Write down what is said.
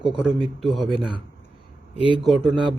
কখনো মৃত্যু হবে না। এই ঘটনা।